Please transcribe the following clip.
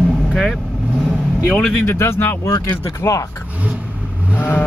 Okay. The only thing that does not work is the clock.